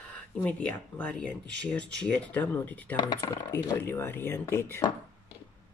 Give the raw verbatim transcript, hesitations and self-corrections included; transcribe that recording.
იმედია, ვარიანტი შეარჩიეთ და მოდით დავიწყოთ პირველი ვარიანტით.